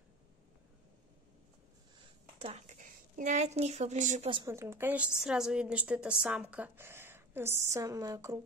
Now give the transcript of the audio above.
Так, давайте на них поближе посмотрим. Конечно, сразу видно, что это самка. Самая крупная.